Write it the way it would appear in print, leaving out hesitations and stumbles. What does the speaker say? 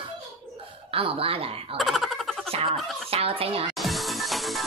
I'm a vlogger, okay? Shout out sa inyo, ah.